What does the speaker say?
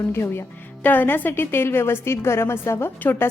घेऊया. तळण्यासाठी तेल व्यवस्थित गरम असावं. छोटा.